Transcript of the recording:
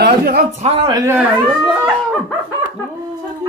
هادي غنتحارب عليها.